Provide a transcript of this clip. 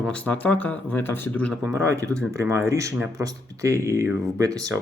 Комплексна атака, вони там всі дружно помирають, і тут він приймає рішення просто піти і вбитися.